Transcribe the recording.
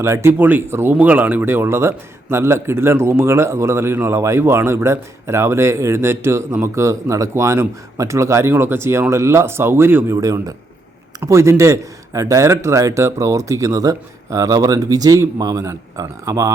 നല്ല അടിപൊളി റൂമുകളാണ് ഇവിടെ ഉള്ളത്. നല്ല കിടിലൻ റൂമുകൾ, അതുപോലെ നല്ല വൈബാണ് ഇവിടെ. രാവിലെ എഴുന്നേറ്റ് നമുക്ക് നടക്കുവാനും മറ്റുള്ള കാര്യങ്ങളൊക്കെ ചെയ്യാനുള്ള എല്ലാ സൗകര്യവും ഇവിടെയുണ്ട്. അപ്പോൾ ഇതിന്റെ ഡയറക്ടറായിട്ട് പ്രവർത്തിക്കുന്നത് റവറൻറ്റ് വിജയ് മാമനാണ്. അപ്പോൾ.